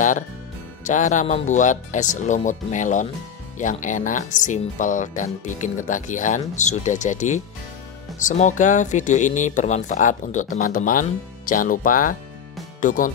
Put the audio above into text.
Cara membuat es lumut melon yang enak, simple, dan bikin ketagihan sudah jadi. Semoga video ini bermanfaat untuk teman-teman. Jangan lupa dukung.